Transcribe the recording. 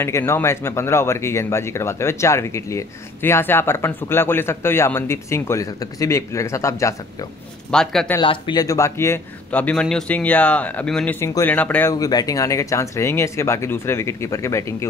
के 9 मैच में 15 ओवर की गेंदबाजी करवाते हुए 4 विकेट लिए। तो यहाँ से आप अर्पण शुक्ला को ले सकते हो या अमनदीप सिंह को ले सकते हो, किसी भी एक प्लेयर के साथ आप जा सकते हो। बात करते हैं लास्ट प्लेयर जो बाकी है, तो अभिमन्यु सिंह या अभिमन्यु सिंह को ही लेना पड़ेगा क्योंकि बैटिंग आने के चांस रहेंगे इसके, बाकी दूसरे विकेट कीपर के बैटिंग के।